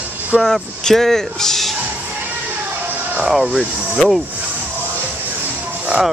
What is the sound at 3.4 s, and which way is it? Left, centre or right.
Speech, centre.